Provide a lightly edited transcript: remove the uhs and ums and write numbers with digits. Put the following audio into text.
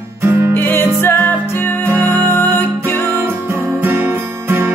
It's up to you.